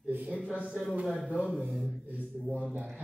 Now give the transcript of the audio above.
The intracellular domain is the one that